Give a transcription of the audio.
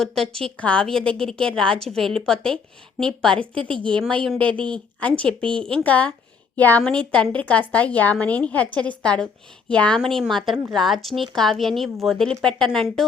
గుర్తొచ్చి కావ్య దగ్గరికే రాజు వెళ్ళిపోతే నీ పరిస్థితి ఏమై ఉండేది అని చెప్పి ఇంకా యామిని తండ్రి కాస్త యామినిని హెచ్చరిస్తాడు. యామిని మాత్రం రాజ్ని కావ్యని వదిలిపెట్టనంటూ.